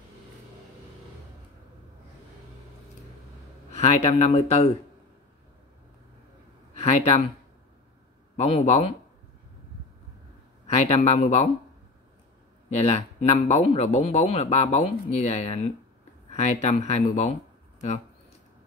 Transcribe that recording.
254, 244, 234. Vậy là 54 rồi 44 là 34, như vậy là 224, được không?